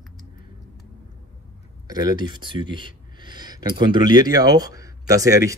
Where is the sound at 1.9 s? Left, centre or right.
Centre.